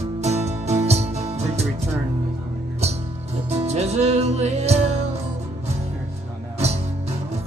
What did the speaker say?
Where's your return is over here. That the desert will. Sure, it's not now.